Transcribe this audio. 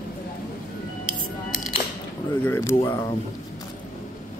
Nu ska vi prova.